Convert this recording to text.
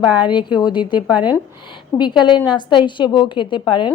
বা রেখেও দিতে পারেন, বিকালের নাস্তা হিসেবেও খেতে পারেন।